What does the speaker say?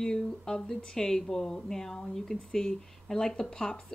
View of the table now, and you can see I like the pops.